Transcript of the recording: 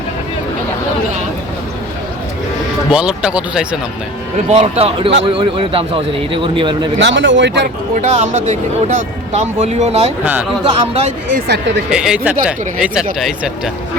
বলদটা কত চাইছেন আপনি? ওই বলটা ওই দাম চাওয়া যায়, এটা করে নিয়ে পারবেন। না মানে ওইটা আমরা দেখি, ওইটা দাম বলিও নাই। হ্যাঁ। কিন্তু আমরা এই চারটা দেখি। এই চারটা, এই চারটা, এই চারটা।